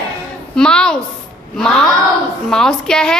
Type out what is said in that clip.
Mouse. Mouse. Mouse क्या है?